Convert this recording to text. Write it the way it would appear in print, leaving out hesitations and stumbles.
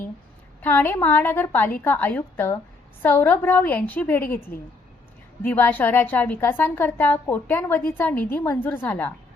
ठाणे महानगरपालिका आयुक्त सौरभ राव यांची भेट घेतली. दिवा शहराच्या विकासांकरता कोट्यांवधीचा निधी मंजूर झाला.